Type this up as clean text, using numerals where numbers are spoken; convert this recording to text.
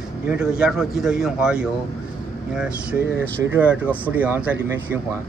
因为这个压缩机的润滑油，你看随着这个氟利昂在里面循环。